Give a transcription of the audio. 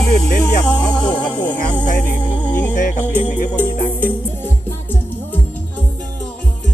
ลื่นเลยเรียบเอาโป้กับโป้งามใส่นี่ยิงใส่กับเหล็กนี่คือบ่มีดังเลย เกิดมาจนทนเอาหนอ